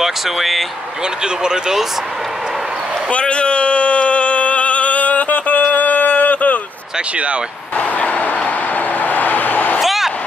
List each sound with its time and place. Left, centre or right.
0.0 s speech: centre
1.2 s speech: centre
3.1 s a sound: left
7.7 s a sound: left
8.7 s vehicle: left
9.8 s vehicle: centre